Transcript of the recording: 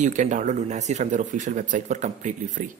You can download Lunacy from their official website for completely free.